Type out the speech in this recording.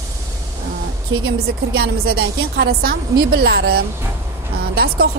Keyin biza kirganimizdan keyin qarasam, mebellarim, dastgoh.